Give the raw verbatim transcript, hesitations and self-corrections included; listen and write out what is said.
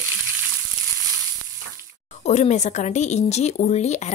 ஒரு மேசக்கரண்டி இஞ்சி உள்ளி.